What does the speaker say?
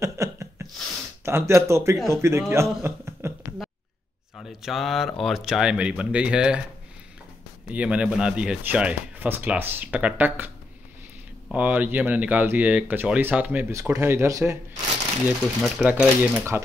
तांतिया टोपी देखिए आप। 4:30 और चाय मेरी बन गई है। ये मैंने बना दी है चाय फर्स्ट क्लास टकाटक। और ये मैंने निकाल दी है एक कचौड़ी, साथ में बिस्कुट है इधर से, ये कुछ नट क्रैकर है, ये मैं खाता।